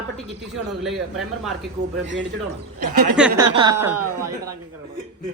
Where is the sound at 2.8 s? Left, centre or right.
Right.